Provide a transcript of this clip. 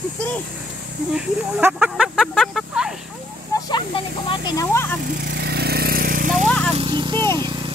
Three. Ay, nasyak na ni kumake nawaag. Nawaag titi.